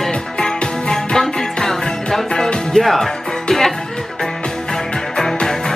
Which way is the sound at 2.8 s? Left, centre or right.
Centre.